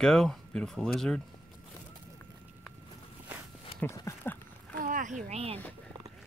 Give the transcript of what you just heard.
Go, beautiful lizard. Oh wow, he ran.